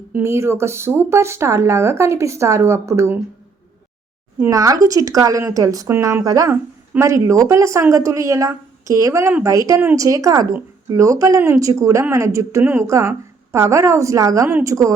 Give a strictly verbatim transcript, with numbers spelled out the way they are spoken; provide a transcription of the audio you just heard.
మీరు ఒక super star లాగా కనిపిస్తారు అప్పుడు. నాలుగు చిట్కాలను తెలుసుకున్నాం కదా, మరి లోపల సంగతులు ఎలా? కేవలం బయట నుంచే కాదు, లోపల నుంచి కూడా మన జుట్టును ఒక పవర్ హౌస్ లాగా ఉంచుకోవాలి.